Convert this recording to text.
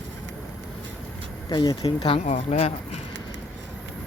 ใกล้จะถึงทางออกแล้ว